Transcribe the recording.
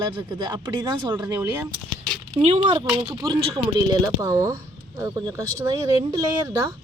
இருக்குது. அப்படி தான் சொல்கிறேனே ஒழிய நியூவாக இருக்கவங்களுக்கு புரிஞ்சுக்க முடியல பாவம், அது கொஞ்சம் கஷ்டம் தான். ரெண்டு லேயர்டா.